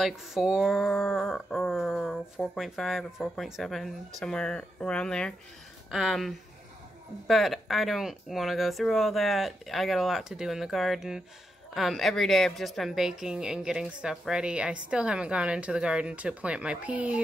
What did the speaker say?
Like 4 or 4.5 or 4.7, somewhere around there. But I don't want to go through all that. I got a lot to do in the garden. Every day I've just been baking and getting stuff ready. I still haven't gone into the garden to plant my peas.